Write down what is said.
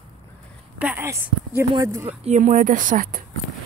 PS, je moje 10.